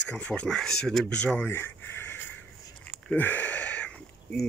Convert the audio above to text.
Комфортно. Сегодня бежал и